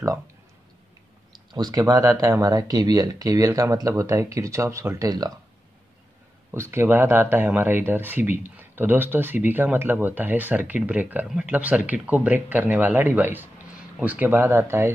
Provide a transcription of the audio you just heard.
Law. उसके बाद आता है हमारा KVL। KVL का मतलब होता है Kirchhoff's voltage law. उसके बाद आता है हमारा इधर CB। तो दोस्तों CB का मतलब होता है सर्किट ब्रेकर, मतलब सर्किट को ब्रेक करने वाला डिवाइस। उसके बाद आता है।